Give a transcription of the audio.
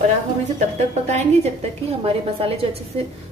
और अब हम इसे तब तक पकाएंगे जब तक कि हमारे मसाले जो अच्छे से